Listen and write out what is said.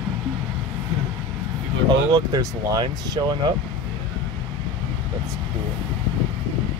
Oh, look, there's lines showing up. Yeah. That's cool.